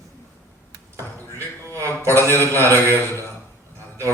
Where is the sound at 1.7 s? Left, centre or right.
Right.